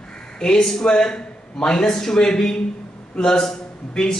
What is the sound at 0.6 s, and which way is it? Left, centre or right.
A man's voice, centre.